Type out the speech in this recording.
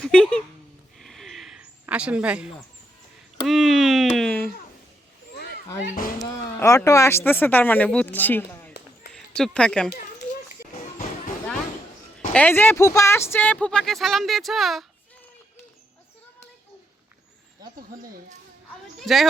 আসেন ভাই। অটো আসতেছে তার মানে বুঝছি, চুপ থাকেন। এই যে ফুপা আসছে, ফুপাকে সালাম দিয়েছো? যাই।